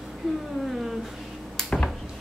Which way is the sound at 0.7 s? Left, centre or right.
Centre.